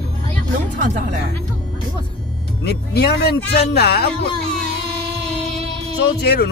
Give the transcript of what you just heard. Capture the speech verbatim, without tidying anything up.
能唱咋嘞？我操！你你要认真啊！不，周杰伦。